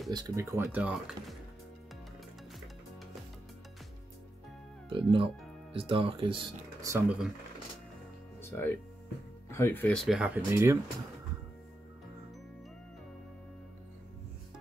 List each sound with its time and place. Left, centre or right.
0.1 s speech: centre
4.8 s speech: centre
8.4 s music: centre
9.5 s speech: centre